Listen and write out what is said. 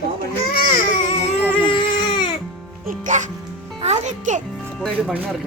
മണ്ണിറക്കണം.